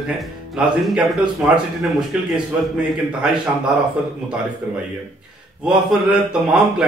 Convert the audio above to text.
हैं। नाज़रीन, capital smart city ने मुश्किल के इस वक्त में एक इंतहाई शानदार ऑफर मुतारिफ करवाई है। वो ऑफर तमाम।